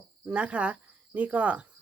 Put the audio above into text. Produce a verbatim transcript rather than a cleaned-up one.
นะคะ นี่ก็